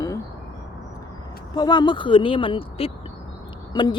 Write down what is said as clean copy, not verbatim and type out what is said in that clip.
เพราะว่าเมื่อคืนนี้มันติด มัน